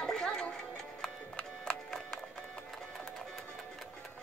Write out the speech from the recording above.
Trouble.